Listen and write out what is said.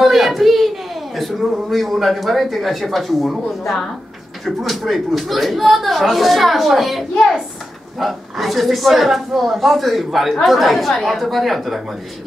E bine! Deci nu e una din variante, așa face 1. Da. Și plus 3 plus 3, 6, 7. Yes! Da? Deci este corect. Altă variantă, tot aici, altă variantă, dacă mă zici.